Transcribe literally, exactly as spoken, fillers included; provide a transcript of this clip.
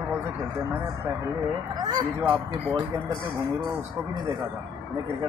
Ball से खेलते हैं। मैंने पहले ये जो आपके बॉल के अंदर जो घुंघरू है उसको भी नहीं देखा था। मैंने क्रिकेट।